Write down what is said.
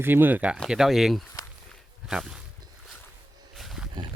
ฝีมือกะเฮ็ดเอาเอง ครับ